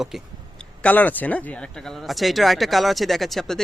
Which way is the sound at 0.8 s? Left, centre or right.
Left.